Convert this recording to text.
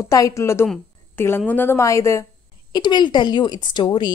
സ്മൂത്തായിട്ടുള്ളതും തിളങ്ങുന്നതുമായത്? It will tell you its story.